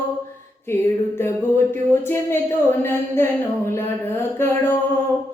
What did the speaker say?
ખેડૂત ગોત્યો છે મેં તો નંદનો લાડકડો.